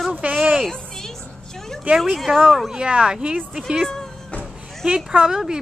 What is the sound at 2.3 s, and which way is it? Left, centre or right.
Speech, right.